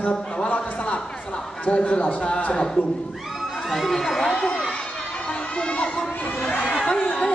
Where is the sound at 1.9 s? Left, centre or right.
Left.